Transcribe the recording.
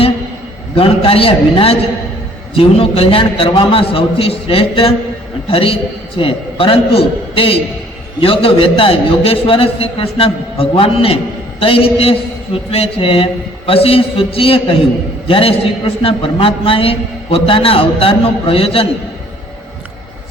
ગણકાર્યા વિના જ જીવનું કલ્યાણ કરવામાં સૌથી શ્રેષ્ઠ ઠરી છે, પરંતુ તે યોગવેતા યોગેશ્વર શ્રી કૃષ્ણ ભગવાનને કઈ રીતે સૂચવે છે? પછી સૂચિએ કહ્યું, જ્યારે શ્રી કૃષ્ણ પરમાત્માએ પોતાના અવતારનું પ્રયોજન.